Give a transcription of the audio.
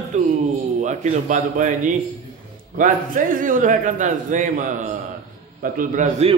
Aqui no Bar do Baianinho, 401 do Recanto das Emas, para todo o Brasil.